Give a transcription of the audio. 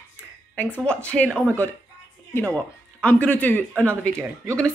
Thanks for watching. Oh my God, you know what? I'm gonna do another video. You're gonna